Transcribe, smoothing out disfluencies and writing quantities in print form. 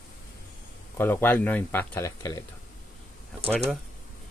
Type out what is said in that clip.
Con lo cual no impacta el esqueleto. ¿De acuerdo?